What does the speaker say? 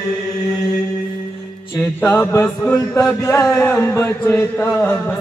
چې تا بس کول ته بیایم بچې تا.